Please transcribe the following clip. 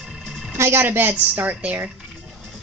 I got a bad start there.